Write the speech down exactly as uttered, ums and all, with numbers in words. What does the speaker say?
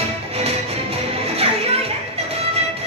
అయ్యో.